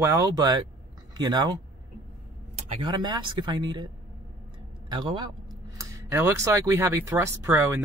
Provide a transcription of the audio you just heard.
Well, but, you know, I got a mask if I need it. LOL. And it looks like we have a ThrustPro in